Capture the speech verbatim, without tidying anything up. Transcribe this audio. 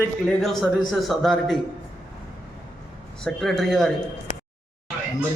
Legal Services Authority secretary గారి. అందరికీ.